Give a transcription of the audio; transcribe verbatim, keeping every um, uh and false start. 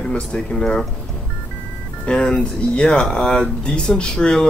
Be mistaken there. And yeah, a decent trailer.